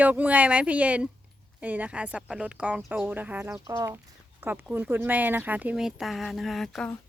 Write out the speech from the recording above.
ยกเมื่อยไหมพี่เย็น นี่นะคะ สับปะรดกองโตนะคะแล้วก็ขอบคุณคุณแม่นะคะที่เมตตานะคะ ก็